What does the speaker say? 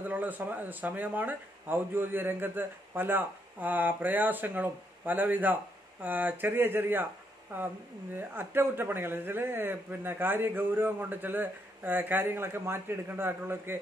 ുള്ള സമയമാണ്. ഔദ്യോഗിക രംഗത്ത് പല പ്രയാസങ്ങളും പലവിധ ചെറിയ ചെറിയ അറ്റകുറ്റപ്പണികൾ, ചില പിന്നെ കാര്യഗൗരവം കൊണ്ട് ചില കാര്യങ്ങളൊക്കെ മാറ്റിയെടുക്കേണ്ടതായിട്ടുള്ളതൊക്കെ.